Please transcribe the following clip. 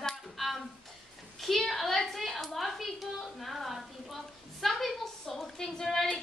Here, let's say a lot of people, not a lot of people, some people sold things already.